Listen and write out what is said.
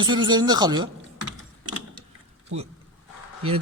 Sensör üzerinde kalıyor. Bu yeni.